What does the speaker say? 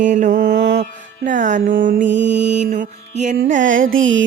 ನಾನು ನೀನು ಎನ್ನದಿ.